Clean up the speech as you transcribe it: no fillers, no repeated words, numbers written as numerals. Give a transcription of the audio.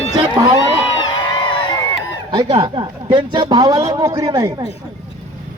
त्यांच्या भावाला, ऐका, त्यांच्या भावाला नोकरी नाही.